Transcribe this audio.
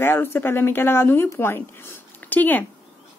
और उससे पहले मैं क्या लगा दूंगी, पॉइंट, ठीक है।